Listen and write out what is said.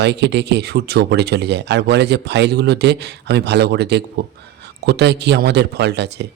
জয়কে ডেকে সূর্য ওপরে চলে যায় আর বলে যে ফাইলগুলো দে, আমি ভালো করে দেখব কোথায় কি আমাদের ফল্ট আছে।